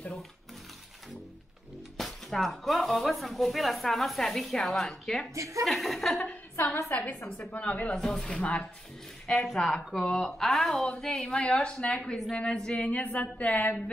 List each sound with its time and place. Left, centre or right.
2.0 s speech: centre
5.3 s a woman's voice: right
5.7 s speech: centre
6.5 s a woman's voice: left
9.5 s speech: centre; by 13.8 s left